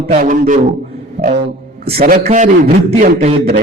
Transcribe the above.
ಒಂದು ಸರಕಾರಿ ವೃತ್ತಿ ಅಂತ ಇದ್ರೆ.